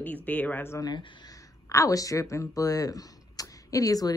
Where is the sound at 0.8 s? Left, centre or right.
Left.